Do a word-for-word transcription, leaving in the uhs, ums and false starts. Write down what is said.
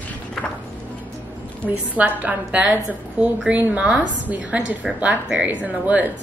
We slept on beds of cool green moss. We hunted for blackberries in the woods.